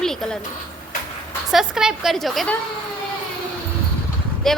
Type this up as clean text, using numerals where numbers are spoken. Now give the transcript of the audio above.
કલરની. સબસ્ક્રાઇબ કરજો કે તો.